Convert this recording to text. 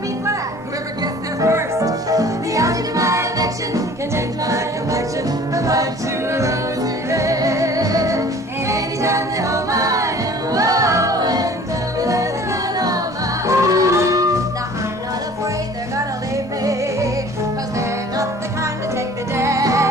Me black, whoever gets there first. The object of my affection can change my complexion from white to a rosy red. Anytime they hold my hand, whoa, and tell me that it's not all mine. Now I'm not afraid they're gonna leave me, 'cause they're not the kind to take the day.